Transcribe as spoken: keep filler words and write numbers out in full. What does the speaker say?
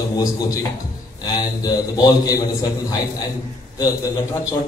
Who was coaching, and uh, the ball came at a certain height, and the, the Nataraj shot.